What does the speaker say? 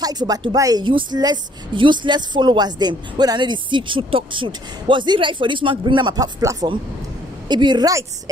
Fight for Batubaye useless, useless followers dem wey wuna no dey see truth, talk truth. Was it right for this man to bring down my platform? E be right?